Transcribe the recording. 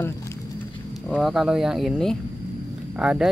Wah, kalau yang ini ada